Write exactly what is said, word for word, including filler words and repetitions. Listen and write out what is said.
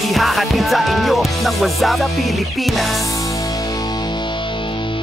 Ihahatid sa inyo ng Wazzup Pilipinas.